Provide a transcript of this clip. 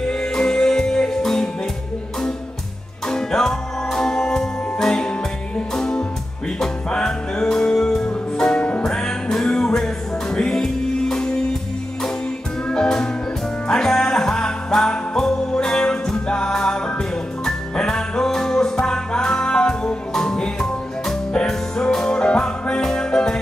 Yes, we made it. Don't you think maybe we can find us a brand new recipe? I got a hot rod Ford and a $2 bill, and I know a spot right over the hill. There's soda pop and the